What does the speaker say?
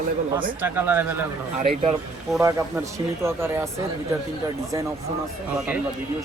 হবে। পাঁচটা colour available হবে। আর এইটার প্রোডাক্ট আপনার সীমিত আকারে আছে, দুইটা তিনটা ডিজাইন অপশন আছে, বাট আমরা ভিডিও।